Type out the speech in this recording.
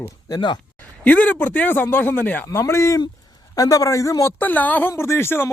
എന്നാ ഇതൊരു പ്രത്യേക സന്തോഷം തന്നെയാണ്. നമ്മൾ ഈ എന്താ പറയുക, ഇത് മൊത്തം ലാഭം പ്രതീക്ഷിച്ച്.